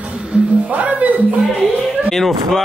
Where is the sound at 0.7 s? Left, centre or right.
Right.